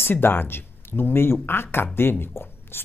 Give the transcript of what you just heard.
Cidade no meio acadêmico,